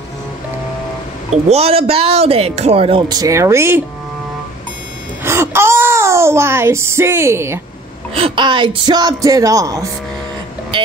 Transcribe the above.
What about it, Colonel Cherry? Oh, I see. I chopped it off.